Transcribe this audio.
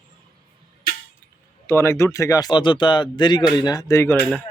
তো অনেক দূর থেকে আসছে, অযথা দেরি করি না।